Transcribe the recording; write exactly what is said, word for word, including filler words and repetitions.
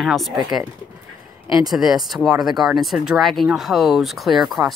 House spigot into this to water the garden instead of dragging a hose clear across.